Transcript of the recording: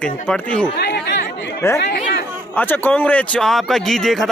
कहीं पढ़ती हूँ है? अच्छा, कांग्रेस, आपका गीत देखा था।